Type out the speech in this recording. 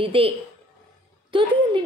ಇದೆ. ತುದಿಯಲ್ಲಿ.